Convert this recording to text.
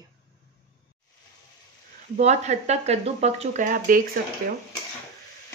बहुत हद तक कद्दू पक चुका है, आप देख सकते हो।